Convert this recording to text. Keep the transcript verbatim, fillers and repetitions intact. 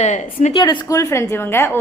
ஸ்மித்தியோட school friends இவங்க.